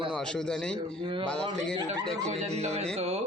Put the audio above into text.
কোনো অসুবিধা নেই। বাজার থেকে রুটিটা কিনে নিয়ে এনে।